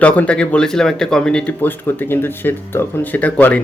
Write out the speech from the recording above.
তখন তাকে বলেছিলাম একটা কমিউনিটি পোস্ট করতে, কিন্তু সে তখন সেটা করেনি।